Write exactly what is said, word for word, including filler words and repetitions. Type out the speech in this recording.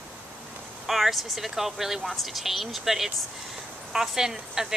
Our specific co-op really wants to change, but it's often a very